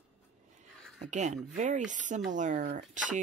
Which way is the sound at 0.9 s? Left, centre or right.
Right.